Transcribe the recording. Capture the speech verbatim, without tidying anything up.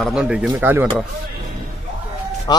നടന്നുകൊണ്ടിരിക്കുന്നു. കാല് മാറ്റാ.